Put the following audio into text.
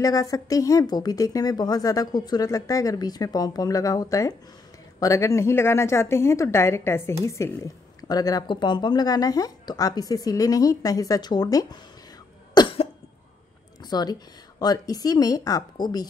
लगा सकते हैं, वो भी देखने में बहुत ज़्यादा खूबसूरत लगता है अगर बीच में पॉम पॉम लगा होता है। और अगर नहीं लगाना चाहते हैं तो डायरेक्ट ऐसे ही सिल लें। और अगर आपको पॉम पॉम लगाना है तो आप इसे सिले नहीं, इतना हिस्सा छोड़ दें, सॉरी, और इसी में आपको बीच